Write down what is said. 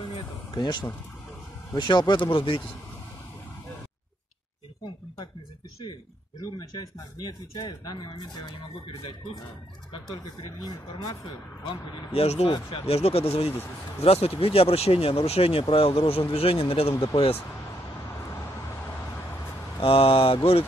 Конечно. Вы сначала поэтому разберитесь. Телефон контактный запиши. Дежурная часть нас не отвечает. В данный момент я его не могу передать тут. Как только передадим информацию, вам по телефону Я жду, когда звоните. Здравствуйте, примите обращение, нарушение правил дорожного движения нарядом ДПС. Город.